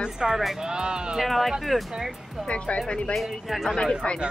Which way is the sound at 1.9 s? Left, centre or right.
Centre.